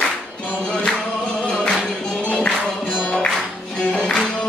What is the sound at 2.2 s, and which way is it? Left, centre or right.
Music, left.